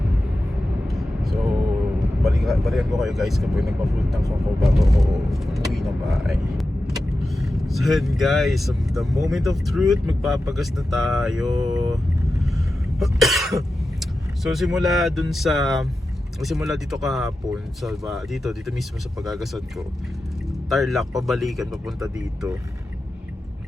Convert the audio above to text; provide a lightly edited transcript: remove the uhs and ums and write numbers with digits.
So, balikan ko kayo guys kapag nagpa-full tank ako bago ako umuwi ng bahay. So yun guys, the moment of truth, magpapagas na tayo. So simula dito kahapon, dito mismo sa pagagasan ko, Tarlac, pabalikan, papunta dito.